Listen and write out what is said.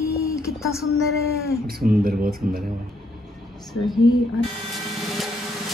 कितना सुंदर है। सुंदर, बहुत सुंदर है। सही।